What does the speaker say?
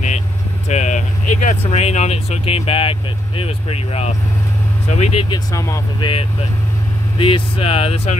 It got some rain on it, so it came back, but it was pretty rough. So we did get some off of it, but this